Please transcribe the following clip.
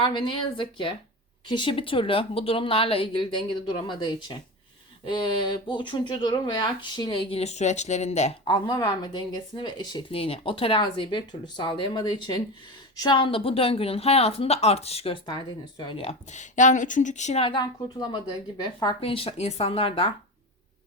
Ve ne yazık ki kişi bir türlü bu durumlarla ilgili dengede duramadığı için bu üçüncü durum veya kişiyle ilgili süreçlerinde alma verme dengesini ve eşitliğini, o teraziyi bir türlü sağlayamadığı için şu anda bu döngünün hayatında artış gösterdiğini söylüyor. Yani üçüncü kişilerden kurtulamadığı gibi farklı insanlar da.